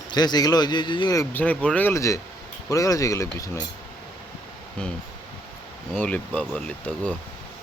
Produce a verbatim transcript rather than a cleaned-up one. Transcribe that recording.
শেষ এগুলো, ওই যে ওই যে, ওই যে বিছানায় পড়ে গেল যে, পড়ে গেল যে এগুলো বিছানায়। হুম, ওলে বাবা লে তা গো।